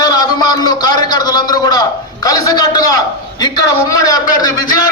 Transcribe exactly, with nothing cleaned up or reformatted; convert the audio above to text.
అభిమానులు, కార్యకర్తలందరూ కూడా కలిసికట్టుగా ఇక్కడ ఉమ్మడి అభ్యర్థి విజయాన్ని.